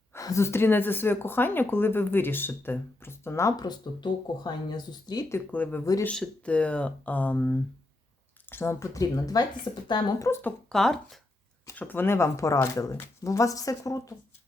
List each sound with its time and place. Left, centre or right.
0.1 s speech: left
3.6 s speech: left
5.5 s speech: centre
8.4 s speech: left
10.3 s speech: left
10.7 s speech: centre
11.7 s speech: left